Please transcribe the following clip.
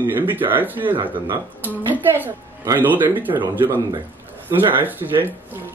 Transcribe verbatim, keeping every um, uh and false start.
엠비티아이 아이에스티제이 나왔었나? 학교에서. 아니, 너도 엠비티아이를 언제 봤는데? 은생 아이에스티제이?